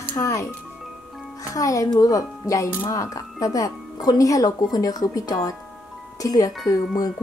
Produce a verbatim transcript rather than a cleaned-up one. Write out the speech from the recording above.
ค่าย ค่ายอะไรไม่รู้แบบใหญ่มากอะแล้วแบบคนที่ฮัลโหลกูคนเดียวคือพี่จอร์จ ที่เหลือคือมือกู